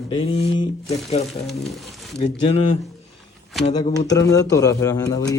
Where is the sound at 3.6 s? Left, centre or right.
Centre.